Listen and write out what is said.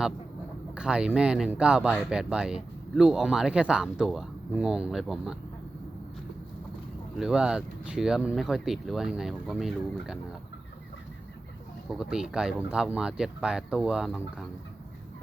ครับ ไข่แม่หนึ่ง9ใบ8ใบ ลูกออกมาได้แค่3ตัว งงเลยผมอะ หรือว่าเชื้อมันไม่ค่อยติดหรือว่ายังไง ผมก็ไม่รู้เหมือนกันนะครับ ปกติไก่ผมทับมา7-8ตัวบางครั้ง